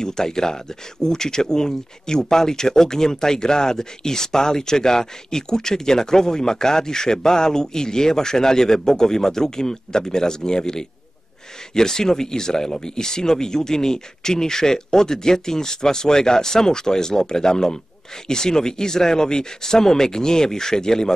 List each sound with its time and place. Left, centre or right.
0.0 s speech: left